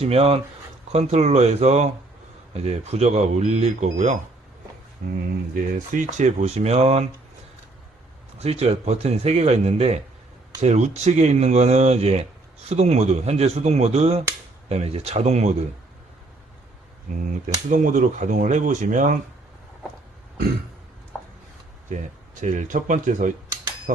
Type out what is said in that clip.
보시면 컨트롤러에서 이제 부저가 울릴 거고요. 이제 스위치에 보시면 스위치가 버튼이 3개가 있는데 제일 우측에 있는 거는 이제 수동 모드, 현재 수동 모드, 그다음에 이제 자동 모드. 일단 수동 모드로 가동을 해보시면 이제 제일 첫 번째서.